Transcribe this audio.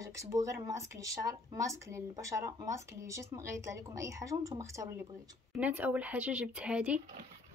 كتبوا غير ماسك للشعر، ماسك للبشره، ماسك للجسم، غيطلع لكم اي حاجة وأنتم اختاروا اللي بغيتو. بنات أول حاجة جبت هذه.